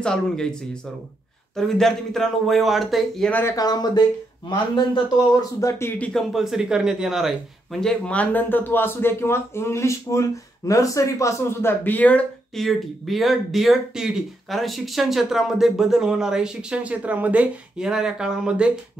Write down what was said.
चालवून घ्यायचं हे सर्व. तर विद्यार्थी मित्रांनो, वय वाढतंय, येणाऱ्या काळामध्ये मानधन तत्वावर सुद्धा TET compulsory करण्यात येणार आहे. म्हणजे मानधन तत्व असू द्या किंवा English school nursery पासून सुद्धा B.Ed TET, B.Ed D.Ed TET, कारण शिक्षण क्षेत्रामध्ये बदल होणार आहे. शिक्षण क्षेत्रामध्ये येणाऱ्या काळामध्ये.